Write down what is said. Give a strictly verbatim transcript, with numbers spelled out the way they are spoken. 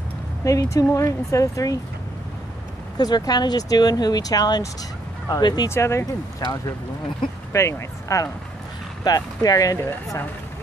Maybe two more instead of three. Because we're kind of just doing who we challenged with each other. You can challenge whoever you want. But anyways, I don't know. But we are gonna do it, so.